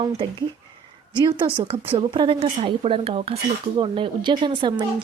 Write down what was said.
తగ్గి జీవితం శుభప్రదంగా సాగిపోవడానికి అవకాశాలు ఎక్కువగా ఉన్నాయి. ఉద్యోగానికి సంబంధించి.